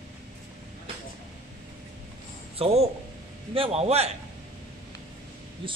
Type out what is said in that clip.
手应该往外。你。